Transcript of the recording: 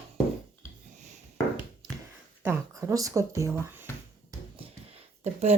Так, розкотила. Тепер